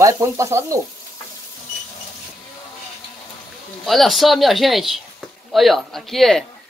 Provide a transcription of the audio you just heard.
Vai, põe passar lá de novo. Olha só, minha gente. Olha, ó, aqui é.